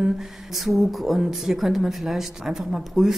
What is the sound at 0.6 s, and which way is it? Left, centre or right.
Speech, centre.